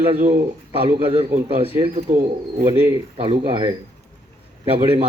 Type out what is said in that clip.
जो तालुका जर कोणता असेल तर तो वणी तालुका आहे. त्यामुळे.